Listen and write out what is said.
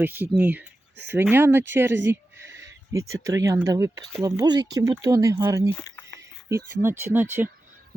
Вихідні свиня на черзі. І ця троянда випустила. Боже, які бутони гарні. І це наче.